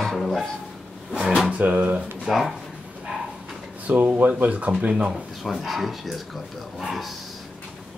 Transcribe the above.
Sterilized. And Down. So what is the complaint now? This one, you see, she has got all this.